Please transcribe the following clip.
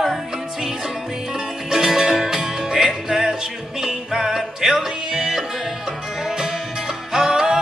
You teasing me? And that you'll be mine till the end of the world.